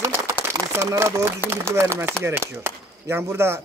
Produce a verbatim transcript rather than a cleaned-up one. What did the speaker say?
İnsanlara doğru düzgün bilgi verilmesi gerekiyor. Yani burada.